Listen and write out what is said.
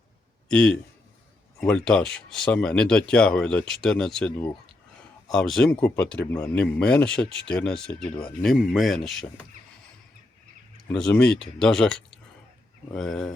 І вольтаж саме не дотягує до 14,2. А взимку потрібно не менше 14,2. Не менше. Розумієте? Даже.